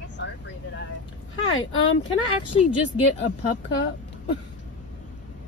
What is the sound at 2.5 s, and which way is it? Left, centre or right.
Speech, centre.